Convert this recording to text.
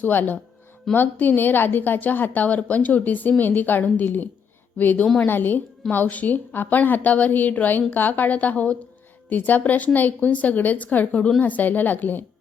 आलं. मग तिने राधिकाच्या हातावर पण छोटीशी मेहंदी काढून दिली. वेदू म्हणाली, मावशी, आपण हातावर ही ड्रॉइंग का काढत आहोत? तिचा प्रश्न ऐकून सगळेच खडखडून हसायला लागले.